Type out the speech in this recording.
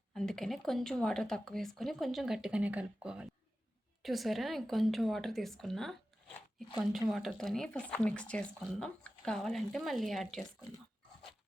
అందుకనే కొంచెం వాటర్ తక్కువ వేసుకొని కొంచెం గట్టిగానే కలుపుకోవాలి. చూసారా, కొంచెం వాటర్ తీసుకున్నా. ఈ కొంచెం వాటర్తోని ఫస్ట్ మిక్స్ చేసుకుందాం. కావాలంటే మళ్ళీ యాడ్ చేసుకుందాం.